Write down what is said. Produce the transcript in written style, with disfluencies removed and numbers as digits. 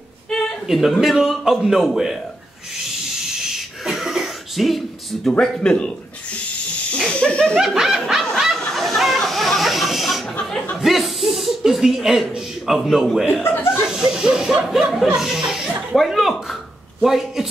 In the middle of nowhere. See? It's the direct middle. This is the edge of nowhere. Why, look! Why, it's